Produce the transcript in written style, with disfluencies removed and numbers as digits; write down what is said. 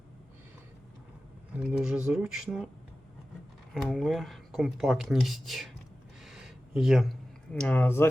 Не дуже зручно, але компактність є. За